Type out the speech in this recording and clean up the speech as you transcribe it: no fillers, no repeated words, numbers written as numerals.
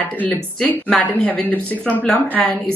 Lipstick, Matte in Heaven lipstick from Plum, and.